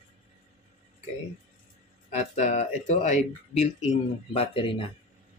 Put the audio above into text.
Okay. At ito ay built-in battery na.